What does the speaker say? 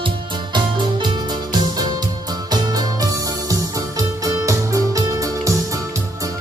(no speech)